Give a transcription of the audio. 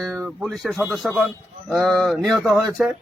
পুলিশের সদস্যগণ নিহত হয়েছে।